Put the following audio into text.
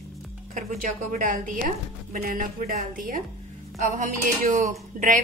खरबूजा को भी डाल दिया, बनाना को भी डाल दिया। अब हम ये जो ड्राई